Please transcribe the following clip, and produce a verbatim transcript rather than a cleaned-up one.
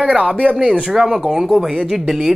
अगर आप भी अपने इंस्टाग्राम अकाउंट को भैया जी डिलीट।